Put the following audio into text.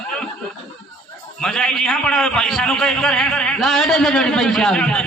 મજા આવી ગઈ. હા, પણ હવે પૈસાનું કઈ કર હે. લા હેડે છે જોડી પૈસા આવે.